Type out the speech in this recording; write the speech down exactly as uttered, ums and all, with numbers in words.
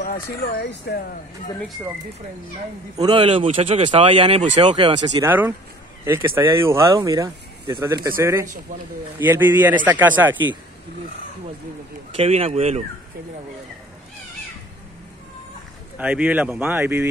Asilo is the, is the mixture of different nine different. Uno de los muchachos que estaba allá en el museo que asesinaron, el que está allá dibujado, mira, detrás del pesebre. Y él vivía en esta casa aquí. Kevin Agudelo. Kevin Agudelo. Ahí vive la mamá, ahí vivía.